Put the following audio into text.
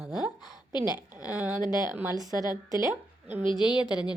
പിന്നെ അതിന്റെ മത്സരത്തിൽ വിജയിയെ തിരഞ്ഞെടുക്കുന്നത്.